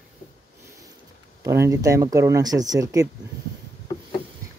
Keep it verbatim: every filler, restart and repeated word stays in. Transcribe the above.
Para hindi tayo magkaroon ng short circuit.